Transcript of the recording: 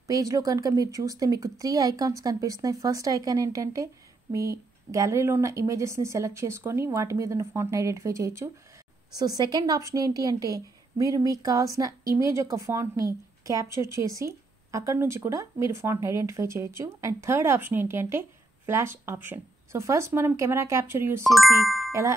పేజ్లో కనుక మీరు చూస్తే మీకు 3 ఐకాన్స్ కనిపిస్తున్నాయి. ఫస్ట్ ఐకాన్ ఏంటంటే మీ గ్యాలరీలో ఉన్న ఇమేజెస్ని సెలెక్ట్ చేసుకొని వాటి మీద ఉన్న ఫాంట్ని ఐడెంటిఫై చేయొచ్చు. So second option ఏంటి అంటే మీరు మీకు కావాల్సిన ఇమేజ్ యొక్క ఫాంట్ని క్యాప్చర్ చేసి అక్కడ నుంచి కూడా మీరు ఫాంట్ని ఐడెంటిఫై చేయొచ్చు. And third option ఏంటి అంటే flash option. So first మనం camera capture use చేసి ఎలా